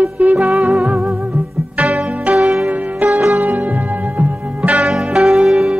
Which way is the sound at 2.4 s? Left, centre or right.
Centre.